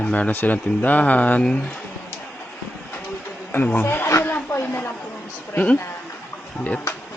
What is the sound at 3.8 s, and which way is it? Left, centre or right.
Speech, left.